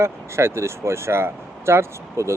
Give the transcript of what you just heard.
37 পয়সা, চার্জ প্রযোজ্য।